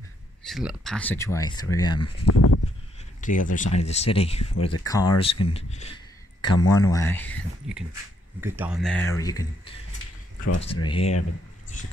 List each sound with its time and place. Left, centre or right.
0.5 s speech: centre
2.0 s speech: left
3.2 s speech: left
4.6 s speech: left
4.8 s speech: centre